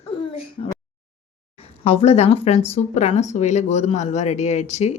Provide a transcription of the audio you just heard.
அவ்வளோதாங்க ஃப்ரெண்ட்ஸ், சூப்பரான சுவையில் கோதுமை அல்வா ரெடி ஆயிடுச்சு.